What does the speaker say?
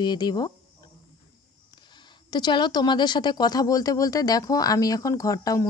দিব। তো চলো তোমাদের সাথে কথা বলতে বলতে দেখো আমি এখন ঘরটাও।